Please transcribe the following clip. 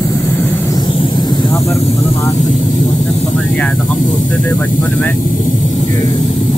यहाँ पर मतलब आज तक कॉन्सेप्ट समझ नहीं आया था। हम सोचते थे बचपन में कि।